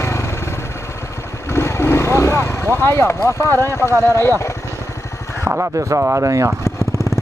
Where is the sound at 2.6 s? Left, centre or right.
Left.